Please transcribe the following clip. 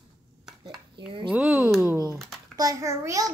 The ears. Ooh. But her real